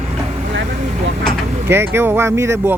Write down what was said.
อะไรมันมีบวกมากมันมี แกบอกว่ามีแต่บวก